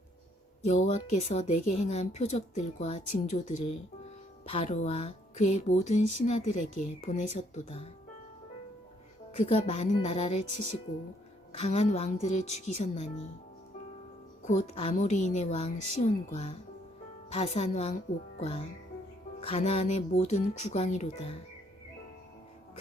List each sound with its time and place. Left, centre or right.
0.6 s a woman's voice: left
9.3 s a woman's voice: left
11.5 s a woman's voice: left
14.4 s a woman's voice: left
19.4 s a woman's voice: left